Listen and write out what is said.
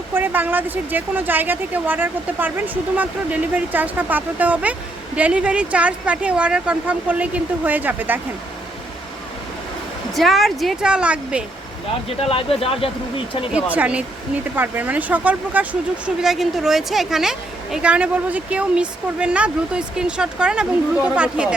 করে বাংলাদেশের যে কোনো জায়গা থেকে অর্ডার করতে পারবেন। শুধুমাত্র ডেলিভারি চার্জটা পাঠাতে হবে। ডেলিভারি চার্জ পাঠিয়ে অর্ডার কনফার্ম করলেই কিন্তু হয়ে যাবে। দেখেন, যার যেটা লাগবে, যার যেটা লাগবে, যার যতটুকু ইচ্ছা নিতে ইচ্ছা পারবে। নিতে পারবেন। মানে সকল প্রকার সুযোগ সুবিধা কিন্তু রয়েছে এখানে। এই কারণে বলবো যে কেউ মিস করবেন না, দ্রুত স্ক্রিনশট করেন এবং দ্রুত পাঠিয়ে দেন।